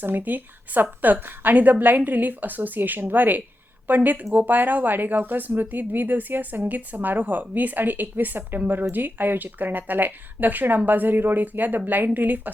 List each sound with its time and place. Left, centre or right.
0.0 s speech: right